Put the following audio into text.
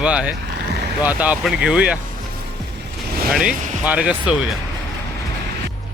आहे, तो आता आपण घेऊया आणि मार्गस्थ होऊया.